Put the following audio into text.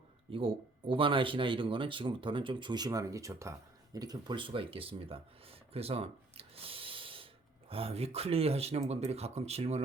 이거 오버나이트나 이런 거는 지금부터는 좀 조심하는 게 좋다. 이렇게 볼 수가 있겠습니다. 그래서 위클리 하시는 분들이 가끔 질문을